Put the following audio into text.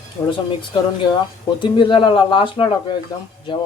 थोडंसं मिक्स करून घेऊया. कोथिंबीर जरा लास्टला टाकूया एकदम जेव्हा.